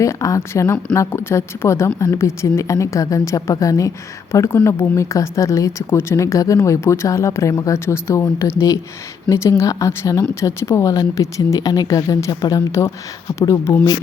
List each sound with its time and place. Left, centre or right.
0.0 s a woman's voice: left
10.9 s speech: left
13.5 s a woman's voice: left